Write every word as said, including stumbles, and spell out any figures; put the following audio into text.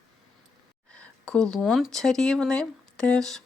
Кулон чарівний теж.